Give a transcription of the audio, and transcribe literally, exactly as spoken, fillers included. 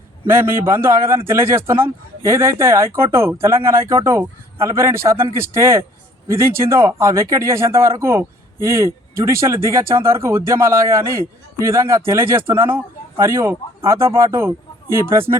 మేము ఈ బంద్ ఆగదని తెలియజేస్తున్నాం. ఏదైతే high court, Telangana high court నలభై రెండు శాతానికి స్టే విధించిందో, ఆ వెకెట్ చేసేంత వరకు, ఈ జ్యుడిషియల్ దిగచ్చేంత వరకు ఉద్యమాలాగా అని ఈ విధంగా తెలియజేస్తున్నాను. మరియు నాతో పాటు ఈ ప్రెస్ మీట్.